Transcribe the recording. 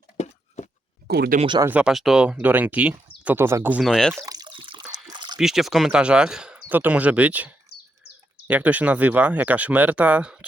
Kurde, muszę aż złapać to do ręki. Co to za gówno jest? Piszcie w komentarzach, co to może być. Jak to się nazywa? Jakaś merta?